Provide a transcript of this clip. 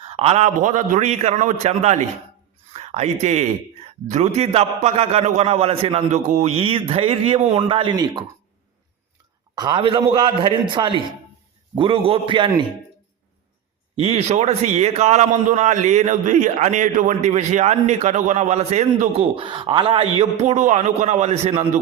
అలా బోధ దృఢీకరణం చెందాలి. అయితే ధృతి తప్పక కనుగొనవలసినందుకు ఈ ధైర్యము ఉండాలి నీకు. ఆ విధముగా ధరించాలి గురు గోప్యాన్ని. ఈ షోడశి ఏ కాలమందున లేనిది అనేటువంటి విషయాన్ని కనుగొనవలసేందుకు, అలా ఎప్పుడూ అనుకొనవలసినందుకు.